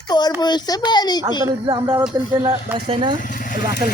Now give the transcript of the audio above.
পর বুঝতে পারি। আলতাফ দিলে আমরা আরো তেল তেল বাঁচাই না। বাসাল।